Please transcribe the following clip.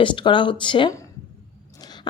Paste করা হচ্ছে।